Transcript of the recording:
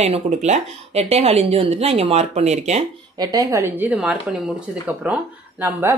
இன்னும் கொடுக்கல. 8.25 இன்ச்சு வந்துட்டு நான் இங்கே மார்க் பண்ணியிருக்கேன். 8.25 இன்ச்சு இது மார்க் பண்ணி முடிச்சதுக்கப்புறம் நம்ம